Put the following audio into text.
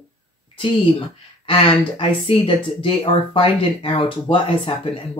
team. And I see that they are finding out what has happened and